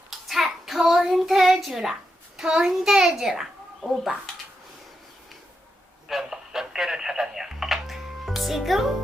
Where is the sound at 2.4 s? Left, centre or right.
Centre.